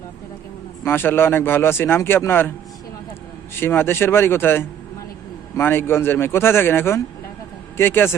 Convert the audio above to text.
আপনারা কেমন আছেন? মাশাআল্লাহ অনেক ভালো আছি। নাম কি আপনার? সীমা খাতুন। সীমা। দেশের বাড়ি কোথায়? মানিকগঞ্জ। মানিকগঞ্জের মেয়ে। কোথায় থাকেন এখন? ঢাকা থাকি। কে কে আছে?